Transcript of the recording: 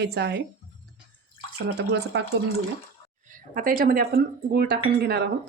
घ्यायचा आहे. चला आता गुळाचा पाक करून घेऊया. आता याच्यामध्ये आपण गूळ टाकून घेणार आहोत.